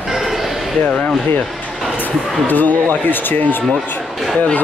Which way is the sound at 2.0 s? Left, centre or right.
Left.